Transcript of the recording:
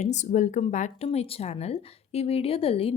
Friends, welcome back to my channel. ಈ ವಿಡಿಯೋದಲ್ಲಿ